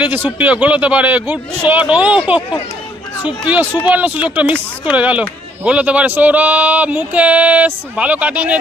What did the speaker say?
সুপ্রিয় গোল হতে পারে, গুড শট। ও সুপ্রিয় সুবর্ণ সুযোগটা মিস করে গেল, গোল হতে পারে। সৌরভ, মুকেশ ভালো কাটিং।